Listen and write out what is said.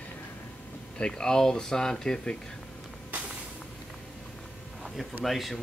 Take all the scientific information.